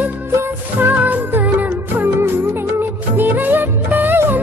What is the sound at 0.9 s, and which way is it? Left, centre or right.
Music, right.